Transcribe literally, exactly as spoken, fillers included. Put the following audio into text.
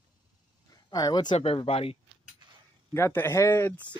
All right, what's up, everybody? Got the heads.